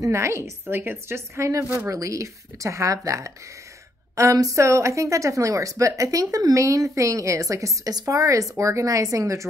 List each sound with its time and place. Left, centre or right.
0.1 s a woman's voice: right
1.9 s speech: right